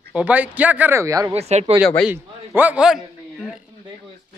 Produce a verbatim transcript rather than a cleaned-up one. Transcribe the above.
ओ भाई क्या कर रहे हो यार, वो सेट पे हो जाओ भाई। वो वो।